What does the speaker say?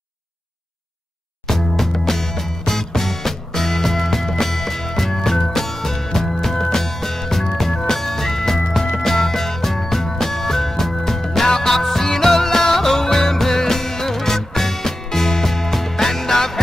Now I've seen a lot of women, and I've